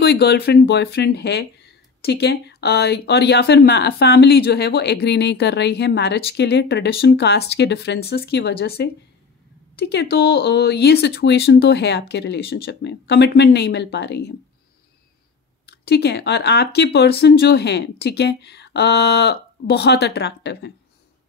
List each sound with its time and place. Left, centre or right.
0.0 s speech: left
15.6 s speech: left